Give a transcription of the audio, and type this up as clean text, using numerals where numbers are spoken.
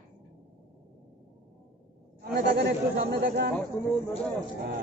সামনে তাকান, একটু সামনে তাকান।